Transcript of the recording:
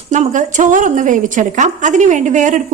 നമുക്ക് ചോറൊന്ന് വേവിച്ചെടുക്കാം. അതിനുവേണ്ടി വേറൊരു